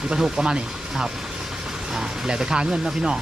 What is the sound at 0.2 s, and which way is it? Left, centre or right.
Speech, centre.